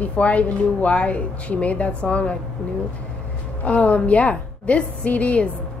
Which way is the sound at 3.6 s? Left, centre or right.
Left.